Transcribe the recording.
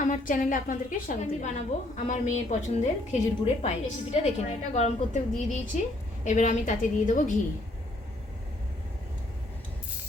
আমার চ্যানেলে আপনাদেরকে স্বাগত। বানাবো আমার মেয়ের পছন্দের খেজুর গুড়ের পায়েস। রেসিপিটা দেখে নিন। এটা গরম করতে দিয়ে দিয়েছি। এবার আমি তাতে দিয়ে দেবো ঘি।